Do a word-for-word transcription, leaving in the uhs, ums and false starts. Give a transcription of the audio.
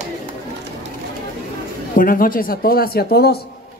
Buenas noches a todas y a todos.